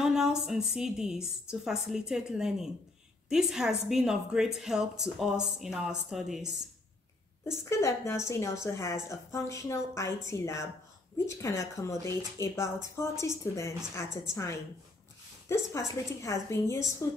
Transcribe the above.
Journals and CDs to facilitate learning. This has been of great help to us in our studies. The School of Nursing also has a functional IT lab which can accommodate about 40 students at a time. This facility has been useful.